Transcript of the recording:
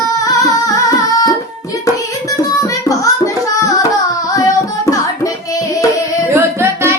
جگجیت نوویں پاتشاہ دا اودوں کڈھ کے۔ اودوں۔